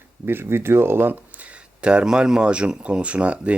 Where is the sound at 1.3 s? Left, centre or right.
Right.